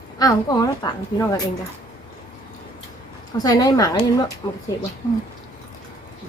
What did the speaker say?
อ้าวก็เอาหน้าปากพี่น้องกันเองจ้ะ เขาใส่ในหมากอันนี้เนาะมันก็เสพว่ะ